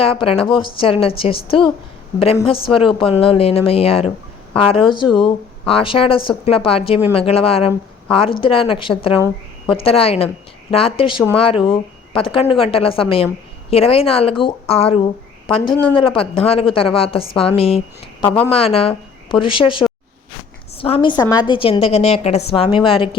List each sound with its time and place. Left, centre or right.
0.0 s a woman's voice: left